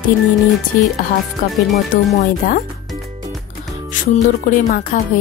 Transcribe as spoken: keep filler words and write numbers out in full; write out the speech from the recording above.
নিয়ে নিয়েছি হাফ কাপের মতো ময়দা। সুন্দর করে মাখা হয়ে।